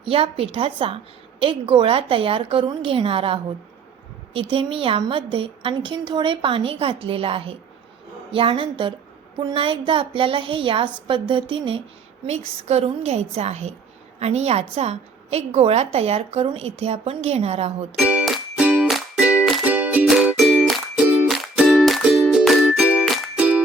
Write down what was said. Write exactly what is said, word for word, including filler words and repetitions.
या पिठाचा एक गोळा तयार करून घेणार आहोत. इथे मी यामध्ये आणखीन थोडे पाणी घातलेलं आहे. यानंतर पुन्हा एकदा आपल्याला हे याच पद्धतीने मिक्स करून घ्यायचं आहे आणि याचा एक गोळा तयार करून इथे आपण घेणार आहोत.